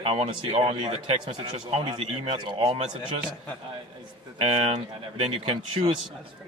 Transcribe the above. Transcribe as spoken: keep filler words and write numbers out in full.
I want to see only the text messages, only the emails, or all messages. And then you can choose.